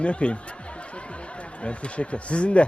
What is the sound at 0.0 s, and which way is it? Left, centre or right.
Speech, left.